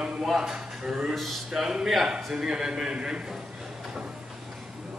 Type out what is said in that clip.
Rustang Mia. Does anything have anybody to drink?